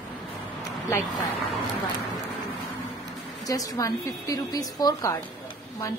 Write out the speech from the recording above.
Like that. Just 150 rupees for card. 1.